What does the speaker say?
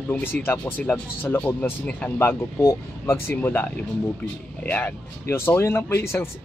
Bumisita po sila sa loob ng sinehan bago po magsimula yung movie. Ayan. So yun lang po yung isang